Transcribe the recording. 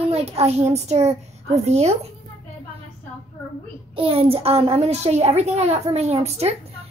Like a hamster review. And I'm going to show you everything I got for my hamster.